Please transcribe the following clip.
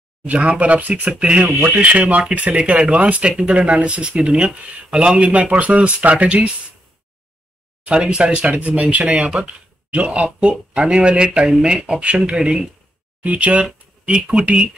जहां पर आप सीख सकते हैं what is share market से लेकर advance technical analysis की दुनिया, along with my personal strategies. सारी की सारी स्ट्रैटेजीज मेंशन है यहाँ पर, जो आपको आने वाले टाइम में option trading, future, equity.